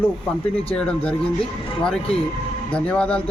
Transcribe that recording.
పంపిణీ చేయడం జరిగింది. వారికి ధన్యవాదాలు.